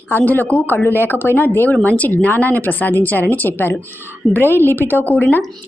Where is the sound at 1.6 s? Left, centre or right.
Left.